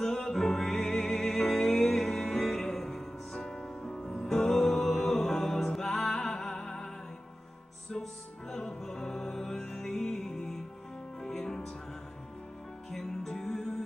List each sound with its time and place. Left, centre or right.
0.0 s music: centre
8.0 s music: centre
12.9 s music: centre